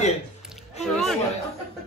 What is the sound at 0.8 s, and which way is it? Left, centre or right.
Speech, centre.